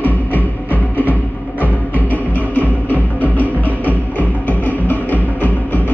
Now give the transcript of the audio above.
(no speech)